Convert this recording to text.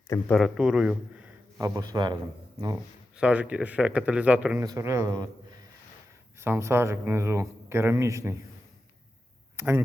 Температурою або сверлем. Ну, сажики, ще каталізатор не сверлили. От. Сам сажик внизу керамічний. А він